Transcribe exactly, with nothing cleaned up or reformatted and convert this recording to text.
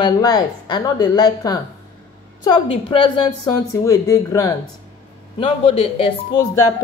My life, I no dey like am. Talk the present something wey dey ground, no go dey expose that.